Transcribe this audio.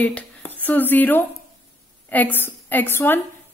8. So 0, x1.